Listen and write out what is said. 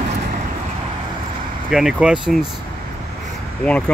If you got any questions, want to come